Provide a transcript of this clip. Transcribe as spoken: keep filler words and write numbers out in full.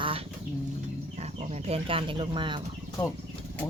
อืม ค่ะบ่แม่นแผนการจังลงมาบ่ ก็โอ้